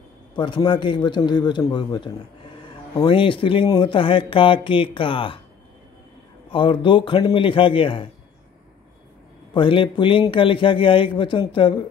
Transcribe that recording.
प्रथमा के एक वचन, द्विवचन, बहुवचन है। वहीं स्त्रीलिंग में होता है का के का, और दो खंड में लिखा गया है। पहले पुल्लिंग का लिखा गया एक वचन, तब।